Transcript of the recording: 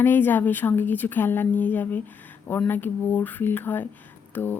যাবে, সঙ্গে কিছু খেলনা নিয়ে যাবে, ওর নাকি বোর ফিল হয়। তো।